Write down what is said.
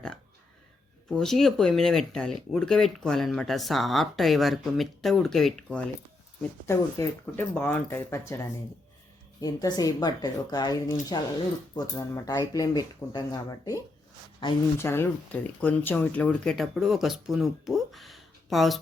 పోసి పొయ్యి మీద పెట్టాలి. ఉడకబెట్టుకోవాలన్నమాట. సాఫ్ట్ అయ్యే వరకు మెత్తగా ఉడకబెట్టుకోవాలి. మెత్తగా ఉడకబెట్టుకుంటే బాగుంటుంది పచ్చడి అనేది. ఎంతసేపు పట్టదు, ఒక 5 నిమిషాలలో ఉడికిపోతుంది అనమాట. హై ఫ్లేమ్ పెట్టుకుంటాం కాబట్టి 5 నిమిషాలలో ఉడుకుతుంది. కొంచెం ఇట్లా ఉడికేటప్పుడు ఒక స్పూన్ ఉప్పు, పావు.